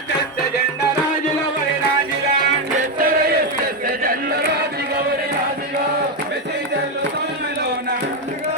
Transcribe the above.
జెండా రాజుల వరి రాజుగా. ఎత్తర ఎత్తె జెండ రాజిగా వరి రాజిగా. మెసేజర్లు తొమ్మిలోన.